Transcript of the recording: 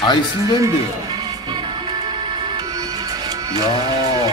아이슬란드. 야.